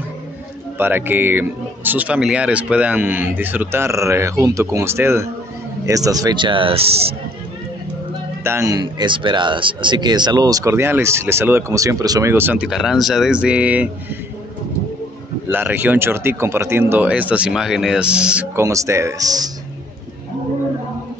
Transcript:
Para que sus familiares puedan disfrutar junto con usted estas fechas tan esperadas. Así que saludos cordiales, les saluda como siempre su amigo Santi Carranza desde la región Chortí, compartiendo estas imágenes con ustedes.